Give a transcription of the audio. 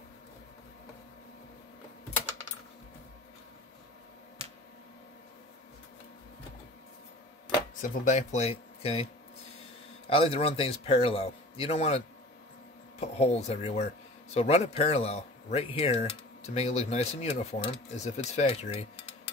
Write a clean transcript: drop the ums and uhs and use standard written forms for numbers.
Simple back plate, okay. I like to run things parallel. You don't want to put holes everywhere. So run it parallel right here to make it look nice and uniform, as if it's factory.